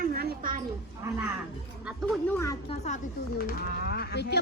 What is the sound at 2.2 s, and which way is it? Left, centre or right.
Speech, centre.